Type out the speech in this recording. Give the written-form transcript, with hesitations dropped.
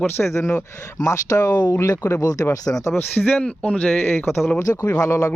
করছে, এই জন্য মাসটাও উল্লেখ করে বলতে পারছে না, তবে সিজন অনুযায়ী এই কথাগুলো বলছে। খুবই ভালো লাগলো।